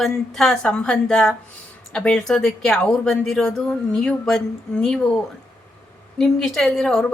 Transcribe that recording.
ಸಂಬಂಧ ಬೆಳೆಸೋದಕ್ಕೆ ಅವ್ರು ಬಂದಿರೋದು, ನೀವು ನಿಮ್ಗಿಷ್ಟ ಇಲ್ದಿರೋ ಅವ್ರು.